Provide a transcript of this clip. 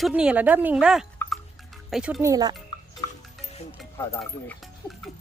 ชุดนี้ละเด้อมิงเด้อไปชุดนี้ละ ผ่าดาบขึ้นเลย